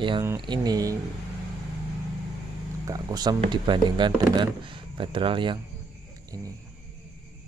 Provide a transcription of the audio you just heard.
Yang ini Kak Kusem dibandingkan dengan Federal yang ini.